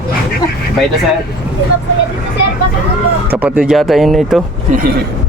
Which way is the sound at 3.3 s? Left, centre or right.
Centre.